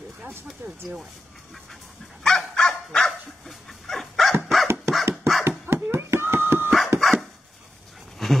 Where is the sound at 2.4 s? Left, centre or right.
Centre.